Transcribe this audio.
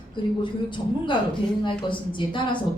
그리고 교육 전문가로 대응할 것인지에 따라서.